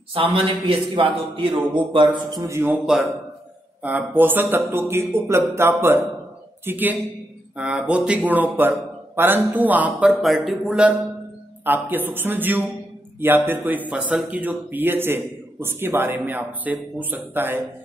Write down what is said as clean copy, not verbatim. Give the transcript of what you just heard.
सामान्य पीएच की बात होती है रोगों पर, सूक्ष्म जीवों पर, पोषक तत्वों की उपलब्धता पर, ठीक है, भौतिक गुणों पर, परंतु वहां पर पर्टिकुलर आपके सूक्ष्म जीव या फिर कोई फसल की जो पीएच है उसके बारे में आपसे पूछ सकता है।